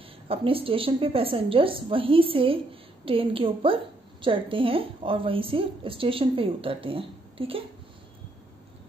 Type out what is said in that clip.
अपने स्टेशन पे पैसेंजर्स वहीं से ट्रेन के ऊपर चढ़ते हैं और वहीं से स्टेशन पे ही उतरते हैं, ठीक है।